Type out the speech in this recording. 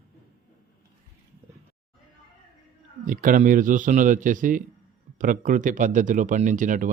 ఇక్కడ మీరు చూస్తున్నది వచ్చేసి ప్రకృతి పద్ధతిలో పండించినటువంటి.